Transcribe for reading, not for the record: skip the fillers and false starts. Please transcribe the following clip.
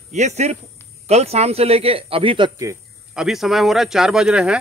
ये सिर्फ कल शाम से लेके अभी तक के, अभी समय हो रहा है 4 बज रहे हैं।